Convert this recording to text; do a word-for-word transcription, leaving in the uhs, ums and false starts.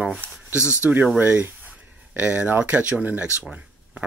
This is Studio Ray, and I'll catch you on the next one.